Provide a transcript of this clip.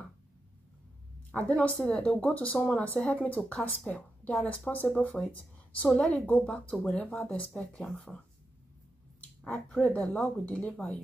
I did not see that they'll go to someone and say, help me to cast spell. They are responsible for it. So let it go back to wherever the spell came from. I pray the Lord will deliver you.